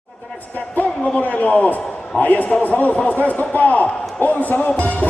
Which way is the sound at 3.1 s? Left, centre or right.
Left.